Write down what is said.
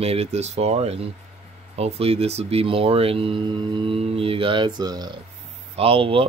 Made it this far, and hopefully this will be more, and you guys follow up.